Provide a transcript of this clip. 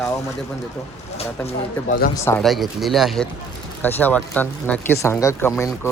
गावामध्ये पण देतो. तर आता मी इथे बघा साड्या घेतलेल्या आहेत, कशा वाटतात नक्की सांगा कमेंट करून.